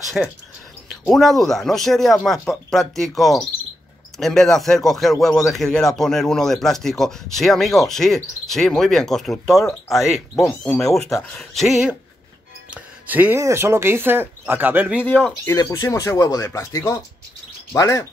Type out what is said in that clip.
Una duda, ¿no sería más práctico en vez de hacer coger huevo de jilguera poner uno de plástico? Sí, amigo, sí, sí, muy bien, constructor, ahí, boom, un me gusta. Sí, sí, eso es lo que hice, acabé el vídeo y le pusimos el huevo de plástico, ¿vale?